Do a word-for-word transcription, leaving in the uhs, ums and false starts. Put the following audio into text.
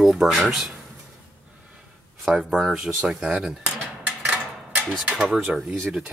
Dual burners, five burners just like that, and these covers are easy to take.